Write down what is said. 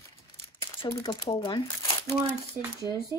So we could pull one. You want to see jersey?